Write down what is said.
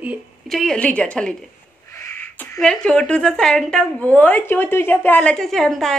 ये चाहिए, लीजिए, अच्छा लीजिए। मेरा छोटू सा सांता, बहुत छोटू सा प्यारा सा सांता।